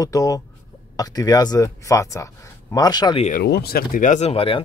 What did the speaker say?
Auto activează fața. Marșalierul se activează în varianta.